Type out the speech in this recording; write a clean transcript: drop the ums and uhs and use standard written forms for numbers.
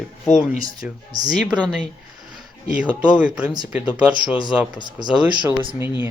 Повністю зібраний і готовий, в принципі, до першого запуску. Залишилось мені.